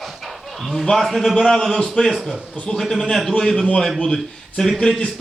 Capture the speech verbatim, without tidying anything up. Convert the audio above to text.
Вас не вибирали, ви в списках. Послухайте мене, другі вимоги будуть. Це відкриті списки.